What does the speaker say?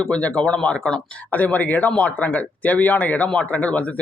கொஞ்சம் கவனமாக இருக்கணும். அதே மாதிரி இடமாற்றங்கள், தேவையான இடமாற்றங்கள் வந்து.